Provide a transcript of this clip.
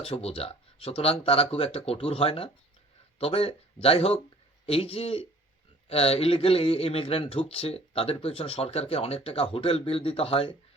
বোঝা, সুতরাং তারা খুব একটা কঠোর হয় না। তবে যাই হোক, এই যে ইলিগাল ইমিগ্রেন্ট ঢুকছে, তাদের পেছনে সরকারকে অনেক টাকা হোটেল বিল দিতে হয়।